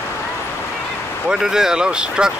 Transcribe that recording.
Why do they allow structure?